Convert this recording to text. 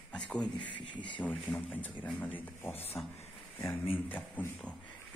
Ma siccome è difficilissimo, perché non penso che Real Madrid possa realmente appunto